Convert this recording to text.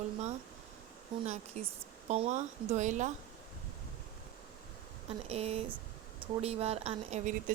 બાઉલમાં હું નાખીશ પૌવા ધોયેલા અને એ થોડી વાર આને એવી રીતે.